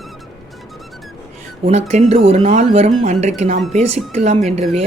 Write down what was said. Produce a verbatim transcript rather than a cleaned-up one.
உனக்கென்று ஒரு நாள் வரும், அன்றைக்கு நாம் பேசிக்கலாம் என்று.